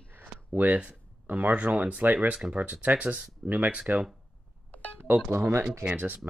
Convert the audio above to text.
with a marginal and slight risk in parts of Texas, New Mexico, Oklahoma, and Kansas.